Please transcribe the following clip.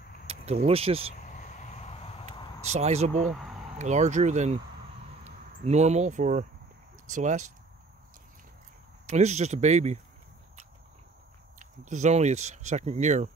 Delicious, sizable, larger than normal for Celeste. And this is just a baby. This is only its second year.